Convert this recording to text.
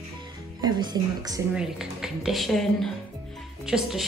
Everything looks in really good condition. Just a